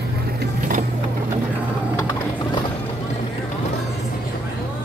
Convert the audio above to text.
(no speech)